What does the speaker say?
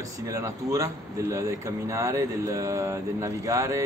Nella natura, del camminare, del navigare.